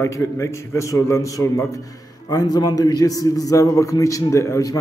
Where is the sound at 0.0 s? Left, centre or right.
Centre.